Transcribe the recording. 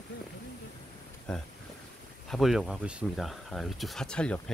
예, 해보려고 하고 있습니다. 아, 이쪽 사찰 옆에.